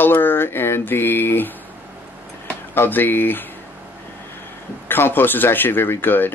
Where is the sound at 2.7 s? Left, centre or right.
Left.